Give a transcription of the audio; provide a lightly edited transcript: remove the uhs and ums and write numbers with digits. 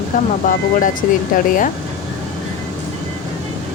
ఇంకా మా బాబు కూడా వచ్చి తింటాడు ఇక.